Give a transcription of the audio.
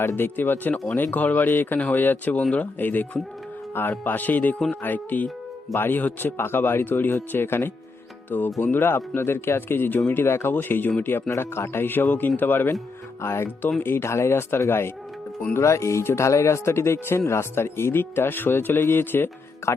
আর দেখতে পাচ্ছেন অনেক ঘর বাড়ি এখানে হয়ে যাচ্ছে বন্ধুরা, এই দেখুন। আর পাশেই দেখুন আরেকটি বাড়ি হচ্ছে, পাকা বাড়ি তৈরি হচ্ছে এখানে। তো বন্ধুরা, আপনাদেরকে আজকে যে জমিটি দেখাবো সেই জমিটি আপনারা কাটা হিসাবেও কিনতে পারবেন, আর একদম এই ঢালাই রাস্তার গায়ে। বন্ধুরা, এই যে ঢালাই রাস্তাটি দেখছেন, রাস্তার এই দিকটা সোজা চলে গিয়েছে।